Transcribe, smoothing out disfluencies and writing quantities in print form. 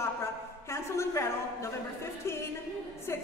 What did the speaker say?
Opera, Hansel and Gretel, November 15, 6.